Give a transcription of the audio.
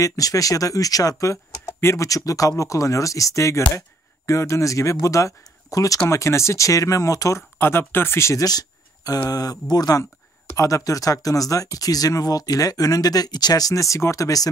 75 ya da 3 çarpı 1,5'lu kablo kullanıyoruz isteğe göre. Gördüğünüz gibi bu da kuluçka makinesi çevirme motor adaptör fişidir. Buradan adaptörü taktığınızda 220 volt ile önünde de içerisinde sigorta besleme.